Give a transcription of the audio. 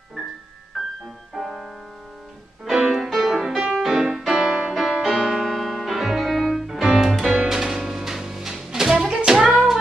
I never could tell.